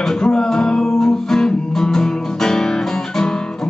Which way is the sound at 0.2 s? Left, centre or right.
Centre.